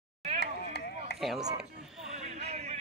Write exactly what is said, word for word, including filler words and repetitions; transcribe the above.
Hang on a second.